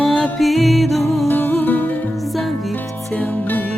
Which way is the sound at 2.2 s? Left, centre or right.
Centre.